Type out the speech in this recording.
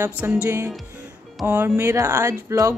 आप समझें। और मेरा आज व्लॉग।